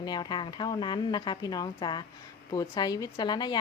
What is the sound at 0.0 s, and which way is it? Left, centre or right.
A woman's voice, centre.